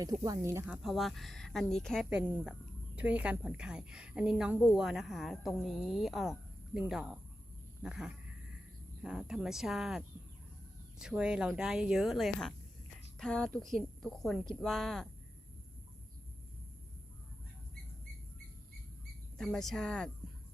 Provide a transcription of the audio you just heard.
ทุกวันนี้นะคะ เพราะว่าอันนี้แค่เป็นแบบช่วยให้การผ่อนคลาย อันนี้น้องบัวนะคะ ตรงนี้ออกหนึ่งดอก นะคะ ธรรมชาติ ช่วยเราได้เยอะเลยค่ะ ถ้าทุกคนคิดว่า ธรรมชาติ